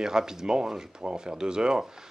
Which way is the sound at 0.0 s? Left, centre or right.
Centre.